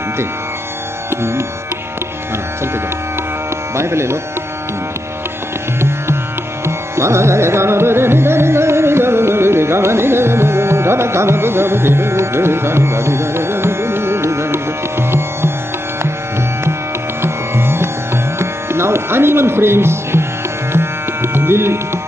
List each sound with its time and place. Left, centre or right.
1.1 s music: right
3.7 s speech: right
5.8 s music: right
17.2 s music: right